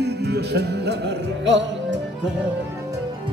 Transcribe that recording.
En la garganta.